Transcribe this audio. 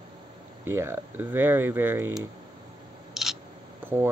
Yeah, very, very poor.